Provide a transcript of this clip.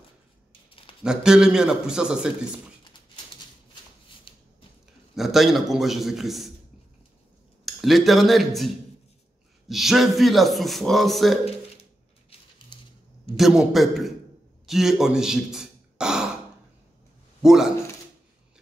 Natelemi na puissance ya Saint-Esprit. Natangi na kombo ya Jésus-Christ. L'Éternel dit: j'ai vu la souffrance de mon peuple qui est en Égypte. Ah, bolanda.